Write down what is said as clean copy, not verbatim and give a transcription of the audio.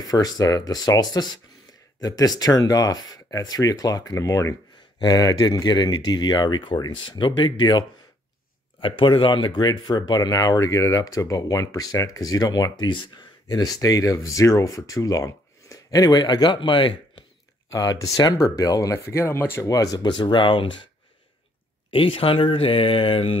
First, the Solstice, that this turned off at 3 o'clock in the morning, and I didn't get any DVR recordings. No big deal. I put it on the grid for about an hour to get it up to about 1% because you don't want these in a state of zero for too long. Anyway, I got my December bill, and I forget how much it was. It was around 800 and